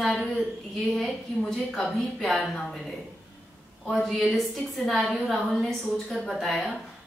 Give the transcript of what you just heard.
ये है कि मुझे कभी प्यार ना मिले। और रियलिस्टिक सिनेरियो राहुल ने सोचकर बताया।